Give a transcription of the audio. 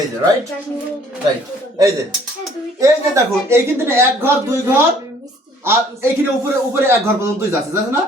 এই যে right right, এই যে দেখো, এইখান থেকে এক ঘর, দুই ঘর, আর এইখানে উপরে উপরে এক ঘর পর্যন্তই যাচ্ছে, যাচ্ছে না?